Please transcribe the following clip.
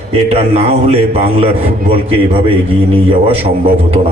এটা না হলে বাংলার ফুটবলকে এভাবে এগিয়ে নিয়ে যাওয়া সম্ভব হতো না।